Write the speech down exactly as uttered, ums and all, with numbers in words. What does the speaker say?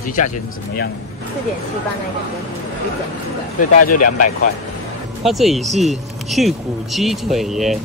价钱怎么样？四点七八那个就是一整只的，对，大概就两百块。它这里是去骨鸡腿耶。